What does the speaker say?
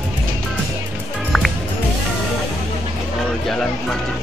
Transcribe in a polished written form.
Oh, jalan ke masjid.